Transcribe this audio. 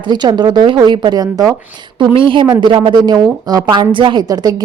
रात्री चंद्रोदय होईपर्यंत तुम्ही हे मंदिरामध्ये नेऊ पान जे आहे तर ते.